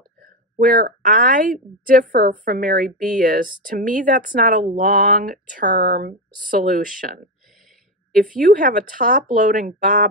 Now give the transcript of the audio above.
Where I differ from MaryB is, to me, that's not a long-term solution. If you have a top-loading bob